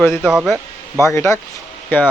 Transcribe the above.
করে দিতে হবে, বাকিটা।